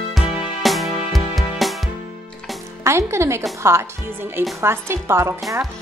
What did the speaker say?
I am going to make a pot using a plastic bottle cap.